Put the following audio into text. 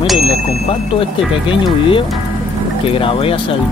Miren, les comparto este pequeño video que grabé hace